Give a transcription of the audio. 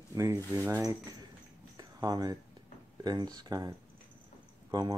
Leave a like, comment, and subscribe for more.